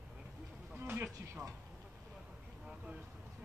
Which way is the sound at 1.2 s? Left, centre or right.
Right.